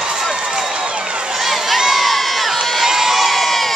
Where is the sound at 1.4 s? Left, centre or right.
Centre.